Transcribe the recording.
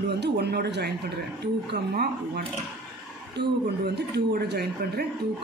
வந்து ஒன்னோட ஜாயின் பண்ணுறேன், 2, 1. டூ கொண்டு வந்து டூவோட ஜாயின் பண்ணுறேன், டூ.